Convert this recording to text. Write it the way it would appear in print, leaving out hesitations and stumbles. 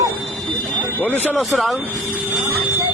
Police వాళ్ళు వస్తారు.